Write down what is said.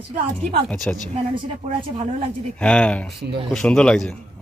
শুধু আজকেই পাও। আচ্ছা আচ্ছা। বেনারসিটা পরে আছে, ভালো লাগছে দেখতে। হ্যাঁ, খুব সুন্দর লাগছে।